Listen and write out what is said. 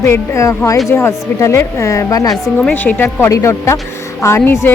Bed হয় যে হসপিটালের বা নার্সিংহোমে, সেটার করিডোরটা। আর নিচে।